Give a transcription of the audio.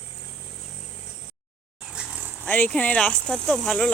আর এখানে রাস্তা তো ভালো।